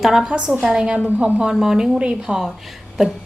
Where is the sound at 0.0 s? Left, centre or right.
Centre.